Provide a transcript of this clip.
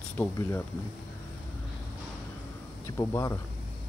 Стол бильярдный. Типа бара.